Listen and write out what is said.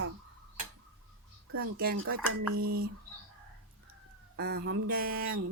เครื่องแกงก็จะมี หอมแดง